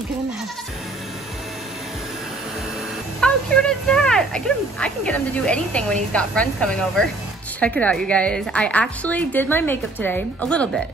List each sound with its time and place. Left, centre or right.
3.2 s speech: centre
7.6 s speech: left
10.4 s speech: left